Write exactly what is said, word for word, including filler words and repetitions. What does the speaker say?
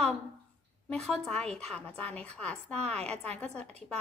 เราไม่เข้าใจถามอาจารย์ในคลาสได้ อาจารย์ก็จะอธิบาย